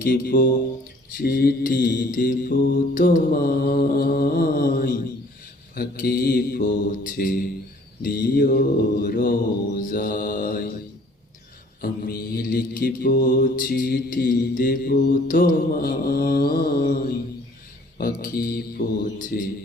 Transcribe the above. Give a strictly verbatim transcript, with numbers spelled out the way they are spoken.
লিখব চিঠি দেব তোমায়, পাখি পৌঁছে দিও রোজায়। আমি লিখিব চিঠি দেব তোমায়, পাখি পৌঁছে।